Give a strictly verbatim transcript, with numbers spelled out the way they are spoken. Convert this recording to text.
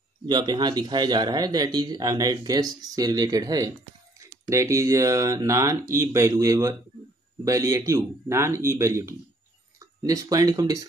जो आप यहाँ दिखाया जा रहा है that is ionized gas से रिलेटेड है, that is non evaluable valuative non evaluative. Next point हम।